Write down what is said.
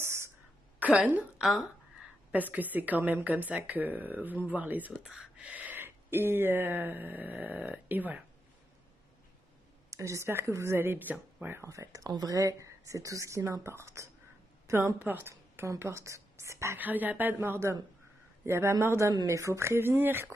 Conne, hein, parce que c'est quand même comme ça que vont me voir les autres. Et voilà. J'espère que vous allez bien. Voilà, en fait. En vrai, c'est tout ce qui m'importe. Peu importe, peu importe. C'est pas grave, il n'y a pas de mort d'homme. Il n'y a pas mort d'homme, mais faut prévenir.